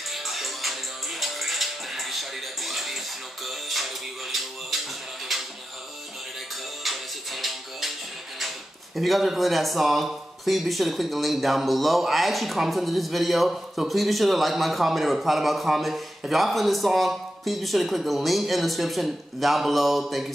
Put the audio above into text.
I throw 100 on you. Let me get shawty that beat. It's no good. Shawty be rolling the wood. Shout out the ones in the hood. Know that I could, but I should tell her I'm good. She looking like If you guys are feeling that song, please be sure to click the link down below. I actually commented under this video, so please be sure to like my comment and reply to my comment. If y'all feeling this song, please be sure to click the link in the description down below. Thank you.